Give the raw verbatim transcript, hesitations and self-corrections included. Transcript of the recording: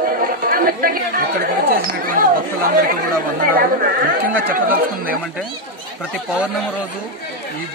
ఇక్కడికి వచ్చేసినటువంటి భక్తులందరికీ కూడా వందనాలు. ముఖ్యంగా చెప్పదలుచుకుంది ఏమంటే, ప్రతి పౌర్ణమి రోజు ఈ